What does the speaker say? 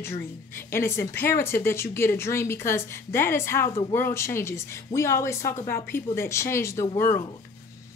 Dream. And it's imperative that you get a dream because that is how the world changes. We always talk about people that change the world.